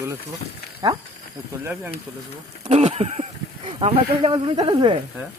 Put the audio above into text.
চলে আসবো। হ্যাঁ? তুই চলে যাবি, আমি চলে আসবো। আমরা চলে যাবো, তুমি চলে আসবে? হ্যাঁ।